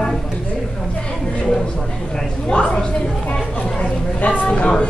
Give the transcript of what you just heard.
The data comes from somebody's like, That's the worst.